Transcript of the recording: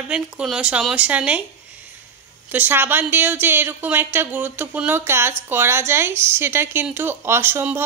কোনো সমস্যা নেই। তো সাবান দিয়েও যে এরকম একটা গুরুত্বপূর্ণ কাজ করা যায় সেটা কিন্তু অসম্ভব।